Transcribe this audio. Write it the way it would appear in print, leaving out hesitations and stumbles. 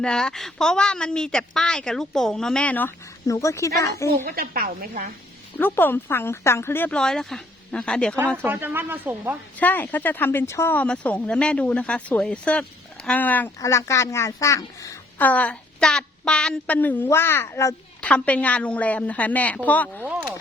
นะคะเพราะว่ามันมีแต่ป้ายกับลูกโป่งเนาะแม่เนาะหนูก็คิดว่า แล้วลูกโป่งก็จะเป่าไหมคะ ลูกโป่งสั่งเขาเรียบร้อยแล้วค่ะนะคะ เดี๋ยวเขามาส่ง เขาจะมัดมาส่งปะ ใช่เขาจะทำเป็นช่อมาส่งแล้วแม่ดูนะคะ สวยเสื้ออลังการงานสร้าง จัดปานประหนึ่งว่าเราทำเป็นงานโรงแรมนะคะ แม่เพราะ โอ้